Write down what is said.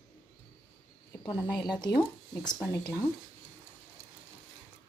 இப்போ நம்ம எல்லாத்தையும் மிக்ஸ் பண்ணிக்கலாம்.